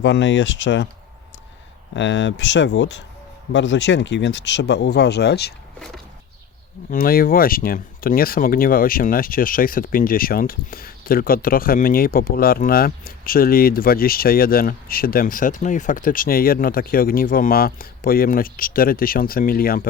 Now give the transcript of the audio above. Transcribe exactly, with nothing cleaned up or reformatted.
Jeszcze e, przewód, bardzo cienki, więc trzeba uważać. No i właśnie, to nie są ogniwa osiemnaście sześćset pięćdziesiąt, tylko trochę mniej popularne, czyli dwadzieścia jeden siedemset. No i faktycznie jedno takie ogniwo ma pojemność cztery tysiące miliamperogodzin.